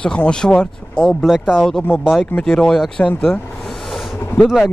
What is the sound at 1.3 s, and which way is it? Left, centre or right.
Speech, centre.